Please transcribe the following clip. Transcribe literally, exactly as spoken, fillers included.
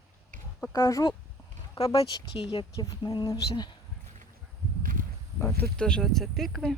Покажу кабачки, які в мене вже. А тут теж оце тикви.